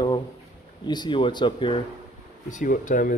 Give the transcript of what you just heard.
You see what's up here. You see what time it